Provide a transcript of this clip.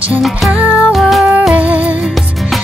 And power is.